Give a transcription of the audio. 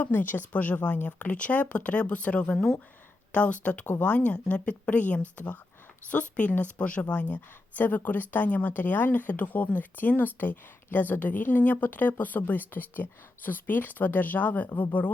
Виробниче споживання включає потребу сировину та устаткування на підприємствах. Суспільне споживання – це використання матеріальних і духовних цінностей для задовільнення потреб особистості, суспільства, держави в обороні.